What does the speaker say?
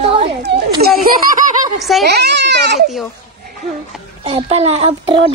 सही टाइम मटकी तोड़ लेती हो। पहला अब।